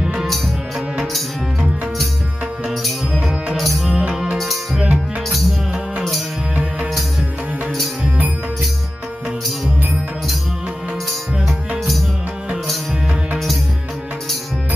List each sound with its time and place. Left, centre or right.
0.0 s music: centre
3.5 s music: centre
6.5 s music: right